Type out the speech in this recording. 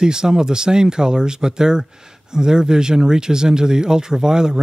See some of the same colors, but their vision reaches into the ultraviolet.